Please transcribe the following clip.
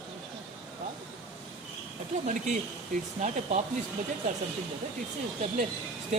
కాదు. అట్లా మనకి it's not a populist budget or something like that. It's.